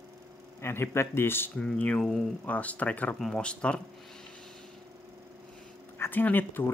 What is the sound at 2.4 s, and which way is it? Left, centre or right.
Speech, centre.